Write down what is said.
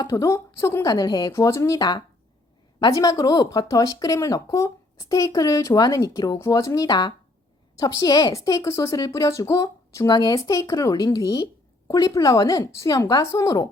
토마토도 소금 간을 해 구워줍니다. 마지막으로 버터 10g을 넣고 스테이크를 좋아하는 익기로 구워줍니다. 접시에 스테이크 소스를 뿌려주고 중앙에 스테이크를 올린 뒤 콜리플라워는 수염과 솜으로